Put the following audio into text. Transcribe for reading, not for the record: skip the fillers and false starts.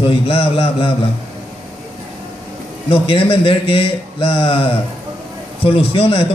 Y bla, bla, bla, bla. Nos quieren vender que la solución a estos